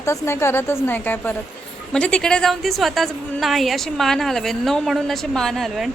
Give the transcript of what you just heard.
नाही, करतच नाही काय परत. म्हणजे तिकडे जाऊन ती स्वतःच नाही अशी मान हलवेल, नो म्हणून अशी मान हलवेल.